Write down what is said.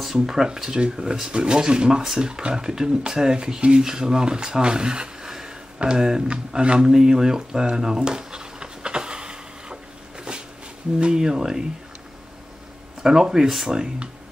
Some prep to do for this, but it wasn't massive prep. It didn't take a huge amount of time, and I'm nearly up there now. Nearly. And obviously,